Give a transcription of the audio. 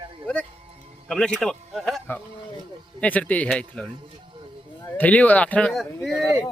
कमलेश इथं बघ. हो. नाही सर, ते ह्या इथं लावले थैली अथरा.